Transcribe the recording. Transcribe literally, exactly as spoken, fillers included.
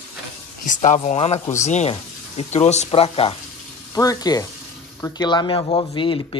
Que estavam lá na cozinha e trouxe pra cá. Por quê? Porque lá minha avó vê ele.